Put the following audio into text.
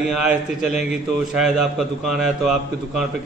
आहिस्ते चलेंगी तो शायद आपका दुकान है तो आपकी दुकान पे।